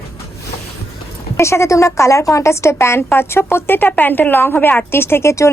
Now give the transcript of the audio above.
এর সাথে তোমরা কালার কন্ট্রাস্টে প্যান্ট পাচ্ছ। প্রত্যেকটা প্যান্টের লং হবে 38 থেকে 40।